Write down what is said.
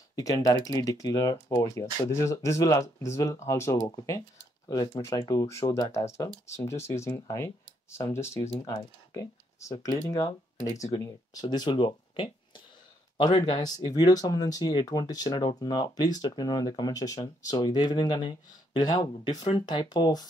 You can directly declare over here. So this will also work. Okay, let me try to show that as well. So I'm just using I. So I'm just using I. Okay, so clearing out and executing it. So this will work. Okay, alright guys, ఈ వీడియోకి సంబంధించి ఎటువంటి చిన్న doubt ఉన్నా please let me know in the comment section. So ఇదే విధంగానే will have different type of